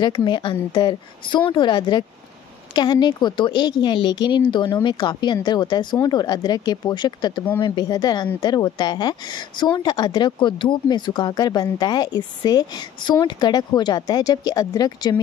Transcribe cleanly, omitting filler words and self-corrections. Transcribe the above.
अदरक में अंतर। सौंठ और अदरक कहने को तो एक ही है, लेकिन इन दोनों में काफ़ी अंतर होता है। सौंठ और अदरक के पोषक तत्वों में बेहद अंतर होता है। सौंठ अदरक को धूप में सुखाकर बनता है, इससे सौंठ कड़क हो जाता है, जबकि अदरक जमीन।